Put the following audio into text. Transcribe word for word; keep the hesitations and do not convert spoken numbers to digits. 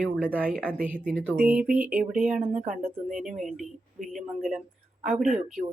ഉള്ളതായി അദ്ദേഹത്തിന് തോന്നി. ദേവി എവിടെയാണെന്ന് കണ്ടെത്തുന്നതിനു വേണ്ടി വില്വമംഗലം അവിടെയൊക്കെ.